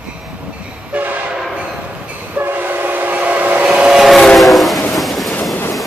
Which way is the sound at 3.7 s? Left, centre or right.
Centre.